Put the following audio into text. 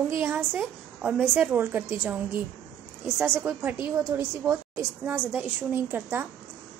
यहाँ से और मैं इसे रोल करती जाऊँगी। इस तरह से कोई फटी हो थोड़ी सी बहुत, इतना ज़्यादा इशू नहीं करता।